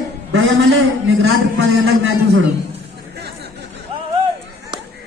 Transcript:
భయమల్లే నీకు రాత్రి 10 గంటలకు మ్యాచ్ చూడు.